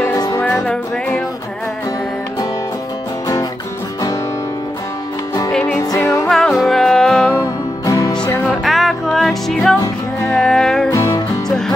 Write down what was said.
Is when the rain will end. Maybe tomorrow she'll act like she don't care. To her.